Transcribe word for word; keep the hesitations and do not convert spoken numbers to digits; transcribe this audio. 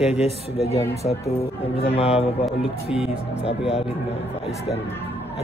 Ya guys, sudah jam satu bersama Bapak Lutfi, Sapi Alin, Faiz dan.